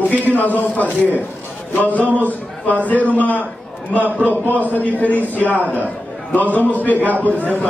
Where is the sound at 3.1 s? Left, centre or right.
Left.